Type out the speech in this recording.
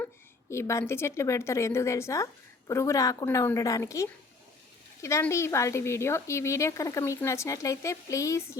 ఈ బంతి చెట్లు పెడతారు ఎందుకు తెలుసా? పురుగు రాకుండా ఉండడానికి. ఇదండి ఇవాళ వీడియో. ఈ వీడియో కనుక మీకు నచ్చినట్లయితే ప్లీజ్.